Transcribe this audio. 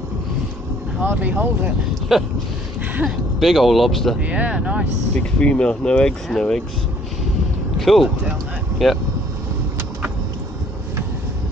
Can hardly hold it. Big old lobster. Yeah, nice. Big female, no eggs, no eggs. Cool. Down there. Yeah.